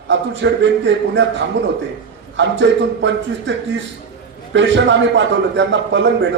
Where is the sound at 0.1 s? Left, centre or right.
Right.